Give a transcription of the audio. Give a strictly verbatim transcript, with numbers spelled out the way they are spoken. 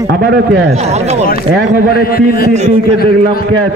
আবারও ক্যাচ, এক ওভারে তিন তিনটি উইকেট দেখলাম ক্যাচ।